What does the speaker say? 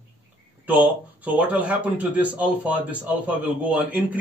Tau. So what will happen to this alpha? This alpha will go on increasing.